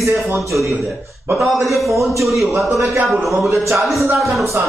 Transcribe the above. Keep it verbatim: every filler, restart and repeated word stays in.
से फोन चोरी हो जाए। बताओ अगर ये फोन चोरी होगा तो मैं क्या बोलूंगा, मुझे चालीस हजार का नुकसान।